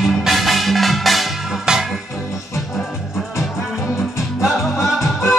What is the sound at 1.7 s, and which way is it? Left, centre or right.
Music, centre.